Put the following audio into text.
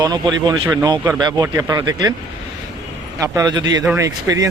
গণপরিবহন হিসেবে নৌকার ব্যবহারটি আপনারা দেখলেন। আপনারা যদি এ ধরনের এক্সপেরিয়েন্স